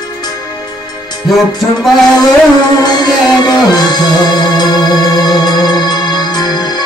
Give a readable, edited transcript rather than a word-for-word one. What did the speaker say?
Hope tomorrow never comes.